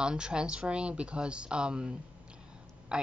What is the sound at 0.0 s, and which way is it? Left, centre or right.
A woman's voice, right.